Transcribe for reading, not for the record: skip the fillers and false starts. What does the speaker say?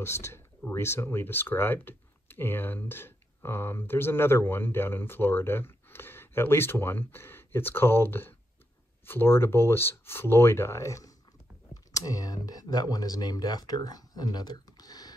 Most recently described. And there's another one down in Florida, at least one. It's called Floridabolus floydi, and that one is named after another.